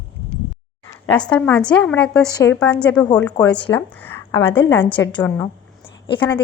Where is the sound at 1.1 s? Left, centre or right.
Centre.